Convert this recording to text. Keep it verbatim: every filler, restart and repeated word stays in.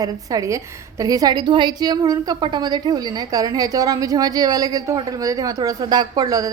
साडी आहे. तर ही साडी धुवायची आहे म्हणून कपाटामध्ये ठेवली नाही, कारण ह्याच्यावर आम्ही जेव्हा जेवायला गेलो हॉटेलमध्ये तेव्हा थोडासा डाग पडला होता.